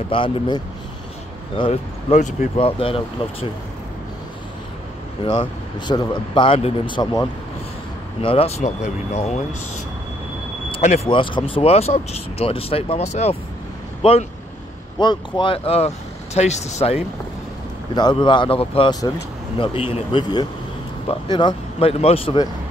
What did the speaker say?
Abandon me. You know, there's loads of people out there that would love to, you know, instead of abandoning someone, you know, that's not very nice. And if worse comes to worse, I'll just enjoy the steak by myself. Won't quite taste the same, you know, without another person, you know, eating it with you. But, you know, make the most of it.